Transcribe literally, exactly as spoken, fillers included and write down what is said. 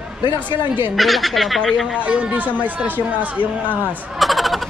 Relax ka lang, Jen. Relax ka lang para yung, yung di siya ma-stress yung, as, yung ahas.